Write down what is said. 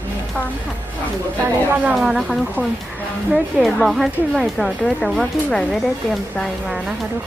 ตอนค่ะ ตอนนี้กำลังรอนะคะทุกคนแม่เกดบอกให้พี่ใหม่จอดด้วย แต่ว่าพี่ใหม่ไม่ได้เตรียมใจมานะคะทุก